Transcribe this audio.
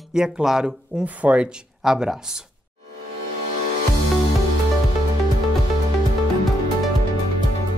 E, é claro, um forte abraço.